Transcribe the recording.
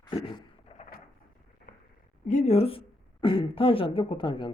Geliyoruz tanjant ve kotanjant.